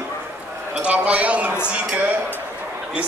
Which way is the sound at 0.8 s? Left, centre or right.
Centre.